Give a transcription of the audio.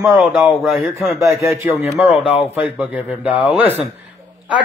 Merle Dog right here, coming back at you on your Merle Dog Facebook FM dial. Listen, I